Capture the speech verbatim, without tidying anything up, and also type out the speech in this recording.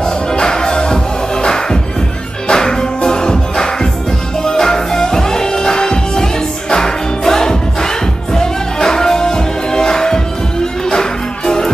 Five, six, five, six, seven, okay.